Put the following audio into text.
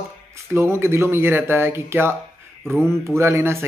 लोगों के दिलों में ये रहता है कि क्या रूम पूरा लेना सही।